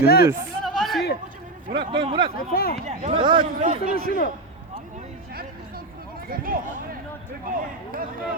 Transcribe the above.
Gündüz. Murat dön Murat. Murat tutsana şunu.